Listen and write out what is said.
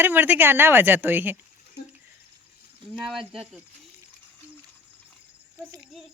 મળતી કે આ નાવા જતો એ. નાવા જ જતો. પછી.